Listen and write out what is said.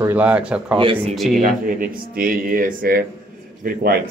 Relax, have coffee, tea. Yes, They can have headache, stay, yes, very quiet.